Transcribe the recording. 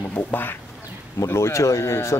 Một bộ ba, một lối chơi.